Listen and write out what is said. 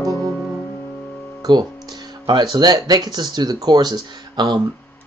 Cool. All right, so that gets us through the choruses.